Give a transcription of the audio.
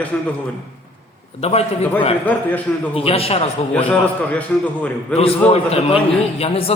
Я ще не договорив. Давайте відверто. Давайте відверто, я ще не договорив. Я ще раз говорю Я ще раз кажу, я ще не договорив. Ви мені задали Дозвольте запитання. мені, я не